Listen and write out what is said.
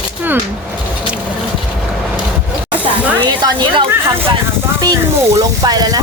นี่ตอนนี้เราทำการปิ้งหมูลงไปแล้วนะ